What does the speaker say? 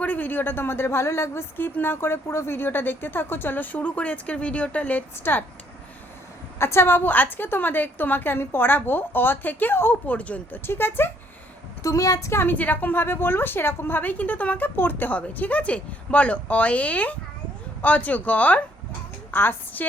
করি ভিডিওটা তোমাদের ভালো লাগবে, স্কিপ না করে পুরো ভিডিওটা দেখতে থাকো। চলো শুরু করি আজকের ভিডিওটা, let's start. আচ্ছা বাবু, আজকে তোমাকে আমি পড়াবো অ থেকে ও পর্যন্ত, ঠিক আছে? তুমি আজকে আমি যেরকমভাবে বলবো সেরকমভাবেই কিন্তু তোমাকে পড়তে হবে, ঠিক আছে? বলো, অয়ে অজগর আসছে।